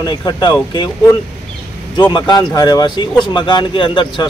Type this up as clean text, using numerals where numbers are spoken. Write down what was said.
इकट्ठा होके उन जो मकान था रहवासी, उस मकान के अंदर 6